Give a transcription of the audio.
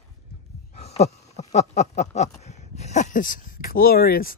That is glorious.